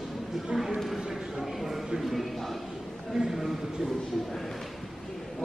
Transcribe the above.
The two is excellent for a timber house, even though the two.